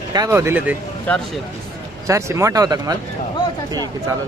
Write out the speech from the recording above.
काय भाव दिले ते? 421. 400. मोठा होता का माल? ठीक आहे, चालेल.